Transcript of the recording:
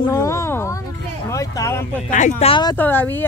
No. No, ahí estaban, pues. Ahí estaba todavía.